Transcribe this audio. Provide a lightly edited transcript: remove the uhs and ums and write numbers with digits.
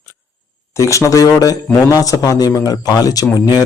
തീക്ഷ്ണതയോടെ മൂന്നാം സഭാ നിയമങ്ങൾ പാലിച്ച് മുന്നേറി.